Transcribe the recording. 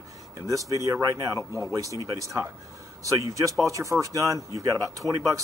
In this video right now, I don't want to waste anybody's time. So you've just bought your first gun. You've got about 20 bucks.